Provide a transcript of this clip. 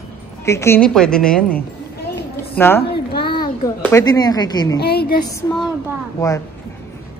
Kay Kini pwede na yan eh. Hey, the Na? Small bag. Pwede na yan kay Kini. Hey, the small bag. What?